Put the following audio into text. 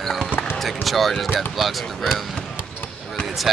Taking charges, got blocks at the rim, and really attacking.